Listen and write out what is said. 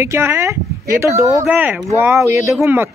ये क्या है? ये तो डॉग है। वाह, ये देखो।